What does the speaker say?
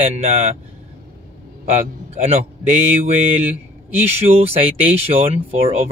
Na pag ano, they will issue citation for